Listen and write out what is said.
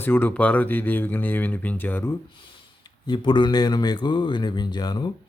శివుడు పార్వతీదేవికి వినిపించారు. ఇప్పుడు నేను మీకు వినిపించాను.